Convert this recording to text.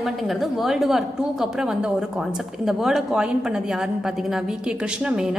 World war 2க்கு அப்புறம் வந்த ஒரு கான்செப்ட். இந்த வேர்டை காயின் பண்ணது யாருன்னு பார்த்தீங்கன்னா VK Krishna Menon.